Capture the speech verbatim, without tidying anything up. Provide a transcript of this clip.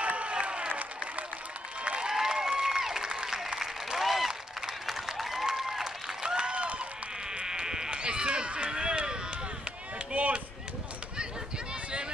Hey, boys.